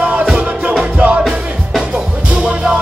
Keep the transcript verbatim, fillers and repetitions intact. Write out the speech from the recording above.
I till the day we die, baby. Let's go. You and I.